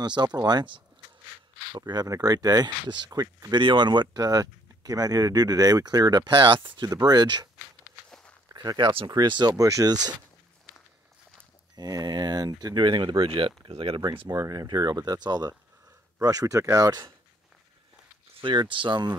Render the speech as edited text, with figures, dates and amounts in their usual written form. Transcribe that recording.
Self-Reliance. Hope you're having a great day. Just a quick video on what came out here to do today. We cleared a path to the bridge, took out some creosote bushes, and didn't do anything with the bridge yet because I got to bring some more material, but that's all the brush we took out. Cleared some